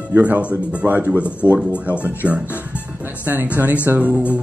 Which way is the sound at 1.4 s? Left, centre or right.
Right.